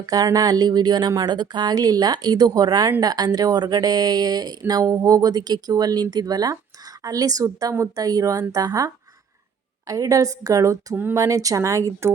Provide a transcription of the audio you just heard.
ಕಾರಣ ಅಲ್ಲಿ ವಿಡಿಯೋನ ಮಾಡೋದಕ್ಕಾಗಲಿಲ್ಲ. ಇದು ಹೊರಾಂಡ, ಅಂದರೆ ಹೊರಗಡೆ ನಾವು ಹೋಗೋದಕ್ಕೆ ಕ್ಯೂ ಅಲ್ಲಿ ನಿಂತಿದ್ವಲ್ಲ, ಅಲ್ಲಿ ಸುತ್ತಮುತ್ತ ಇರುವಂತಹ ಐಡಲ್ಸ್ಗಳು ತುಂಬಾ ಚೆನ್ನಾಗಿತ್ತು.